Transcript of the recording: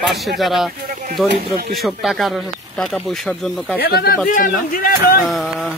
পাশে যারা দরিদ্র কৃষক টাকা পয়সার জন্য কাজ করতে পারছেন না।